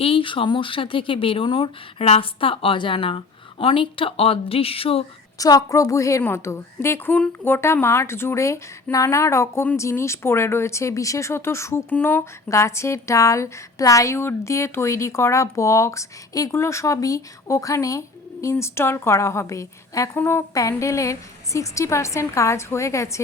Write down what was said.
এই সমস্যা থেকে বেরোনোর রাস্তা অজানা, অনেকটা অদৃশ্য চক্রব্যূহের মতো। দেখুন, গোটা মাঠ জুড়ে নানা রকম জিনিস পড়ে রয়েছে, বিশেষত শুকনো গাছের ডাল, প্লাইউড দিয়ে তৈরি করা বক্স, এগুলো সবই ওখানে ইনস্টল করা হবে। এখনও প্যান্ডেলের 60% কাজ হয়ে গেছে।